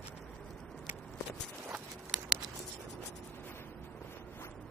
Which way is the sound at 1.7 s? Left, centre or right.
Centre.